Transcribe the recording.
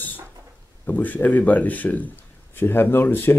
I wish everybody should have no.